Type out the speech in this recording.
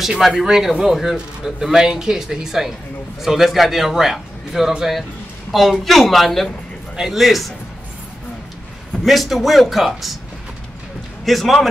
Shit might be ringing and we don't hear the main catch that he's saying. So let's goddamn rap. You feel what I'm saying? On you, my nigga. Hey, listen. Mr. Wilcox, his mama.